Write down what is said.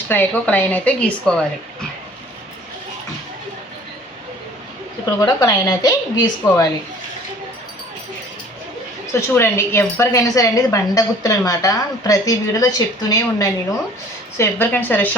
Straight ఒక line అయితే గీసుకోవాలి. ఇక్కడ కూడా ఒక లైన్ అయితే గీసుకోవాలి. సో చూడండి, ఎవరికైనా సరే అండి ఇది బండ గుర్తులు అనమాట. ప్రతి వీడియోలో చెప్తూనే ఉన్నాను నేను. సో ఎవరికైనా సరే.